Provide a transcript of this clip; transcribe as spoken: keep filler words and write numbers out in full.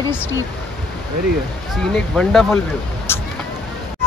Very steep. Very scenic, wonderful view.